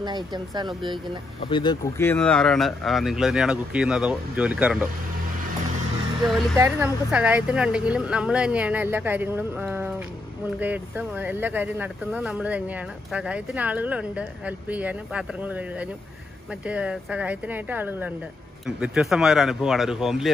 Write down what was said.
ഐറ്റംസാണ് ഉപയോഗിക്കുന്നത്. അപ്പോൾ ഇത് കുക്ക് ചെയ്യുന്നത് ആരാണ്? നിങ്ങൾ തന്നെയാണ് കുക്ക് ചെയ്യുന്നത് അതോ ജോലിക്കാരുണ്ടോ? ജോലിക്കാർ നമുക്ക് സഹായത്തിനുണ്ടെങ്കിലും നമ്മൾ തന്നെയാണ് എല്ലാ കാര്യങ്ങളും മുൻകൈ എടുത്ത് എല്ലാ കാര്യം നടത്തുന്നത് നമ്മൾ തന്നെയാണ്. സഹായത്തിന് ആളുകളുണ്ട്, ഹെൽപ്പ് ചെയ്യാനും പാത്രങ്ങൾ കഴുകാനും മറ്റ് സഹായത്തിനായിട്ട് ആളുകളുണ്ട്. വ്യത്യസ്തമായൊരു അനുഭവമാണ്, ഒരു ഹോംലി.